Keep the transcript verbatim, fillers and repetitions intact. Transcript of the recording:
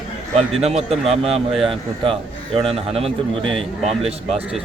వాళ్ళు దినం మొత్తం రామరామయ్య అనుకుంటా ఎవడన్నా హనుమంతుని గుడిని బాంబులేసి బాస్ట్ చేసి.